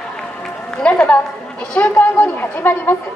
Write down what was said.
皆様、2週間後に始まります。